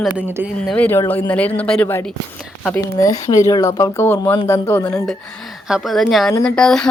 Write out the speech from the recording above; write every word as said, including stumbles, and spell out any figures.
ഉള്ളത്. എന്നിട്ട് ഇന്ന് വരുള്ളൂ. ഇന്നലെ ഇരുന്ന് പരിപാടി, അപ്പോൾ ഇന്ന് വരുള്ളൂ. അപ്പോൾ അവൾക്ക് ഓർമ്മ എന്താന്ന് തോന്നുന്നുണ്ട്. അപ്പോൾ അത് ഞാൻ എന്നിട്ട്.